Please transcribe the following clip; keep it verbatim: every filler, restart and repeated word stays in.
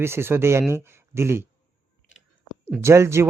सिसोदे यांनी दिली. जल जीवन.